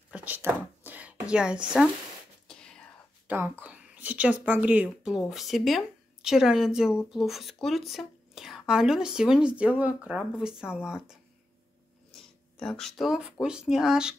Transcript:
Прочитала. Яйца. Так, сейчас погрею плов себе. Вчера я делала плов из курицы, а Алена сегодня сделала крабовый салат. Так что вкусняшки.